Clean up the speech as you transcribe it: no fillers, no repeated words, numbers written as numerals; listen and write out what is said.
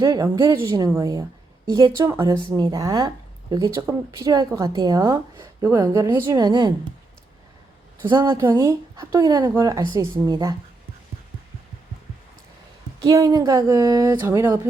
연결해 주시는 거예요. 이게 좀 어렵습니다. 요게 조금 필요할 것 같아요. 요거 연결을 해주면은 두 삼각형이 합동이라는 걸 알 수 있습니다. 끼어 있는 각을 점이라고.